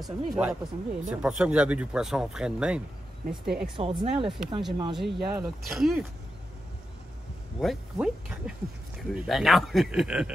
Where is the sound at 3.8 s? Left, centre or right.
Right.